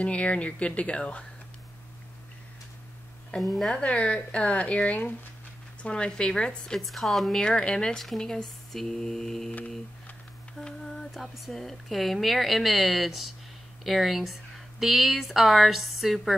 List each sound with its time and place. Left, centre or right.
0.0 s speech: left
3.3 s speech: centre
3.7 s speech: centre
10.6 s mantra: centre
11.3 s speech: centre